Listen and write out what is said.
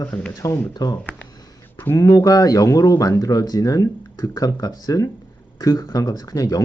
생각하는 거야. 처음부터 분모가 0으로 만들어지는 극한값은 그 극한값을 그냥 0.